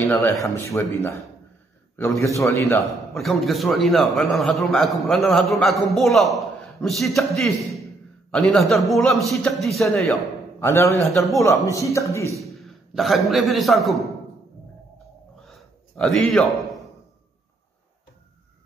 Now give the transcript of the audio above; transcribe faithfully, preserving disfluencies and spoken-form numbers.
الله يرحم الشوابينا، راكم تقصروا علينا، راكم تقصروا علينا، رانا نهضروا معاكم، رانا نهضروا معاكم بولا ماشي تقديس. راني نهضر بولا ماشي تقديس، انايا أنا راني نهضر بولا ماشي تقديس. دخلكم لي في لسانكم، هذه هي.